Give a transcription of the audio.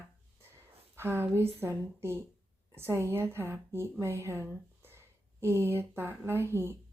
bhavissanti, seyyathāpi mayhaṃ etarahi.